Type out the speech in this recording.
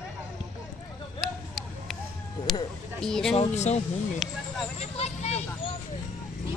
Piranha. Pessoal que são ruins mesmo.